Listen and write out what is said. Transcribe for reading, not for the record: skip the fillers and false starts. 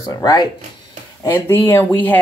Right? And then we